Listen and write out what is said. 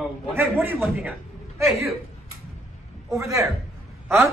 Hey, what are you looking at? Hey, you. Over there. Huh?